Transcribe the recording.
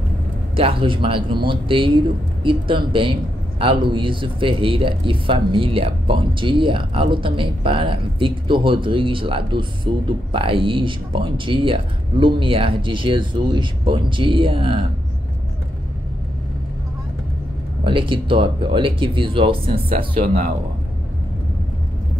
Carlos Magno Monteiro e também Aloísio Ferreira e família, bom dia. Alô também para Victor Rodrigues, lá do sul do país, bom dia. Lumiar de Jesus, bom dia. Olha que top, olha que visual sensacional, ó.